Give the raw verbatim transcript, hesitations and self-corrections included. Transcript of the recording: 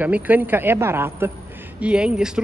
A mecânica é barata e é indestrutível.